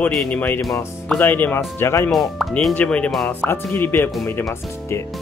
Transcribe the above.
調理に参ります。具材入れます。じゃがいも、人参も入れます。厚切りベーコンも入れます。切って。